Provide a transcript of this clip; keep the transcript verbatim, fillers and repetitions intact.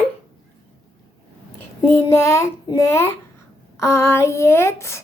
Nine ne ait.